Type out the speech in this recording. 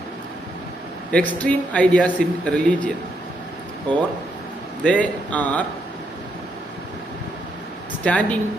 Extreme ideas in religion, or they are standing.